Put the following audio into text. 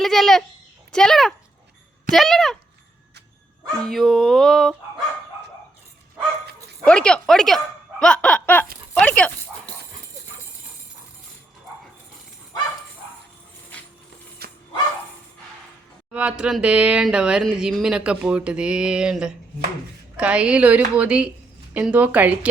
ചെല്ല് ചെല്ലടാ ചെല്ലടാ. അയ്യോ, ഓടിക്കോ ഓടിക്കോ, വാ വാ വാ, ഓടിക്കോ. പാത്രം ദേണ്ട വരുന്ന ജിമ്മിനൊക്കെ പോയിട്ട് ദേണ്ട കയ്യിലൊരു പൊതി എന്തോ കഴിക്കാൻ.